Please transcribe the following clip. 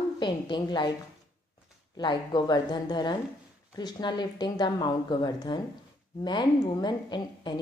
Painting like Govardhan Dharan, Krishna lifting the Mount Govardhan, man, woman and